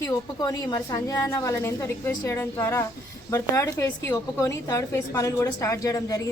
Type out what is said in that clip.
ఒప్పుకొని మరి సంజయ్ అన్న వాళ్ళని ఎంతో రిక్వెస్ట్ చేయడం ద్వారా మరి థర్డ్ ఫేజ్కి ఒప్పుకొని థర్డ్ ఫేజ్ పనులు కూడా స్టార్ట్ చేయడం జరిగింది.